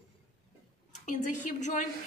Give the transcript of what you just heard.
in the hip joint.